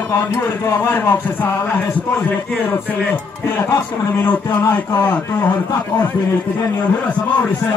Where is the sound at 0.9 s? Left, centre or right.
Left.